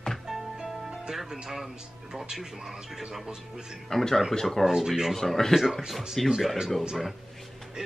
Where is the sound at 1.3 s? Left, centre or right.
Centre.